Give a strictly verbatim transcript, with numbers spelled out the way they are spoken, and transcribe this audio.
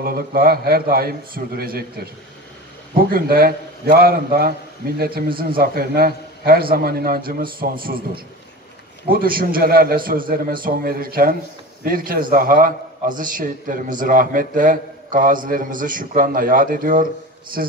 Kararlılıkla her daim sürdürecektir. Bugün de yarın da milletimizin zaferine her zaman inancımız sonsuzdur. Bu düşüncelerle sözlerime son verirken bir kez daha aziz şehitlerimizi rahmetle, gazilerimizi şükranla yad ediyor. Siz